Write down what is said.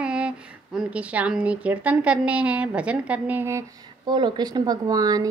है, उनके सामने कीर्तन करने हैं, भजन करने हैं। बोलो कृष्ण भगवान।